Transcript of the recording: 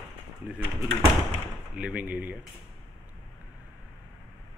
This is the living area.